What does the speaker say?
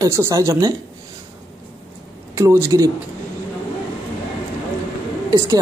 Exercise हमने close grip, इसके।